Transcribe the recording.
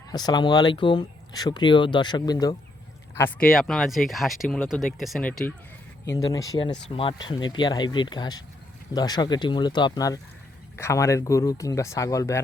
আসসালামু আলাইকুম সুপ্রিয় দর্শকবৃন্দ, আজকে আপনারা যে ঘাসটি মূলত দেখতেছেন এটি Indonesian smart Napier hybrid ঘাস। দর্শক, এটি মূলত আপনার খামারের গরু কিংবা ছাগল, ভেড়া।